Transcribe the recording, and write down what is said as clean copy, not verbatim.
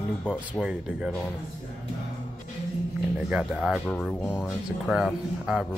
Nubuck suede they got on them. And they got the ivory ones, the craft ivory